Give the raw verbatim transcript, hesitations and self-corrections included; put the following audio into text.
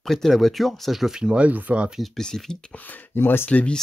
prêté la voiture. Ça, je le filmerai, je vous ferai un film spécifique. Il me reste les vis.